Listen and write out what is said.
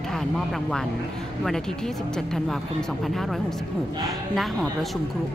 ทานมอบรางวัล วันอาทิตย์ที่ 17 ธันวาคม 2566 ณ หอประชุมครู